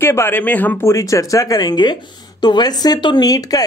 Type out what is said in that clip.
के बारे में हम पूरी चर्चा करेंगे। तो वैसे तो नीट का